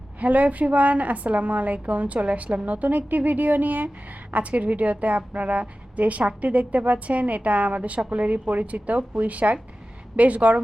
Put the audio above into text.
Hello everyone, আসসালামু আলাইকুম। চলে আসলাম নতুন একটি ভিডিও নিয়ে। আজকের ভিডিওতে আপনারা যে শাকটি দেখতে পাচ্ছেন এটা আমাদের সকলেরই পরিচিত পুঁই শাক। বেশ গরম।